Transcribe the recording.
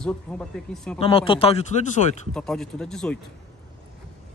Os outros vão bater aqui em cima. Não, mas o total de tudo é 18. O total de tudo é 18.